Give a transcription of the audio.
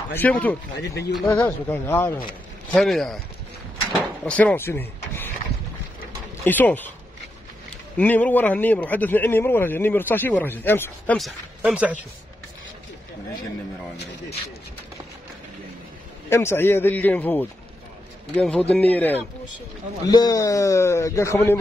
شي موتور ثاني assurance شنو هي؟ essence. ال numéro وراه ال numéro، حدثني عن ال numéro وراه ال numéro 19 وراه. امسح امسح امسح شوف. امسح يا ذا القنفود، قنفود النيران. لا قال لكم.